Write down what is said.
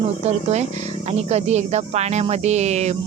उतरतोय आणि कधी एकदा पाण्यामध्ये.